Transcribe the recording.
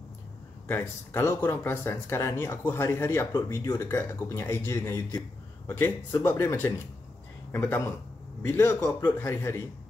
Guys, kalau korang perasan, sekarang ni aku hari-hari upload video dekat aku punya IG dengan YouTube. Okay, sebab dia macam ni. Yang pertama, bila aku upload hari-hari,